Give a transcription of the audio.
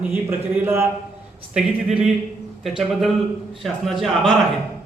ही प्रक्रियेला स्थगिती दिली, त्याच्याबद्दल शासनाचे आभार आहेत.